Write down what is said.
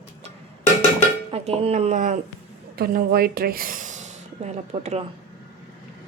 Again நம்ம பண்ண white rice மேலே போட்டுடலாம்.